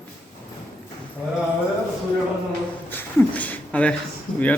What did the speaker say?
അതെ.